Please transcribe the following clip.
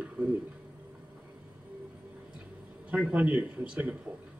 Kuan Yew. Tan Kuan Yew from Singapore.